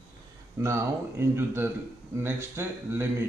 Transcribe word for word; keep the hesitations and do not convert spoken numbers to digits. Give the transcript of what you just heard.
Now into the next limit.